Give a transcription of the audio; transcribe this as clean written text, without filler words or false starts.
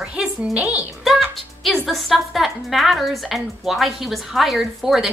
His name. That is the stuff that matters and why he was hired for this.